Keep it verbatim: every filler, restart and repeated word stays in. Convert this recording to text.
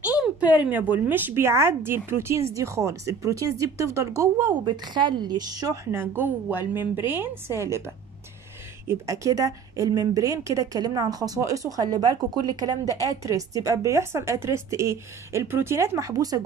Impermeable، مش بيعدي ال proteins دي خالص. ال proteins دي بتفضل جوه وبتخلي الشحنة جوه ال membrane سالبة. يبقى كده ال membrane كده اتكلمنا عن خصائصه. خلي بالكوا كل الكلام ده at rest. يبقى بيحصل at rest إيه؟ البروتينات محبوسة.